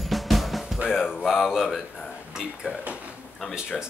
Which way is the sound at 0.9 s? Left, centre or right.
Centre.